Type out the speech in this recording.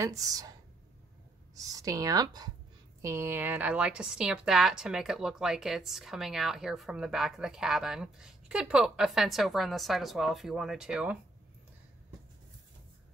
Stamp. And I like to stamp that to make it look like it's coming out here from the back of the cabin. You could put a fence over on the side as well if you wanted to.